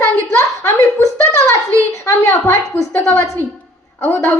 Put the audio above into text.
सांगितलं, आम्ही पुस्तकं वाचली, आम्ही अफाट पुस्तकं वाचली. अहो, दहावी.